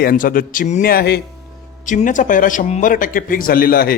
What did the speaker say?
यांचा जो चिमण्या आहे, चिमण्याचा पैरा 100% फिक्स झालेला आहे.